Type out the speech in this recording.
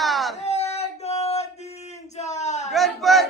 1, 2, 3, 4. Ganpati.